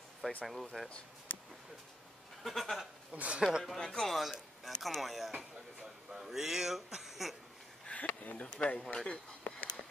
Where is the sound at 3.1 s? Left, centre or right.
Right.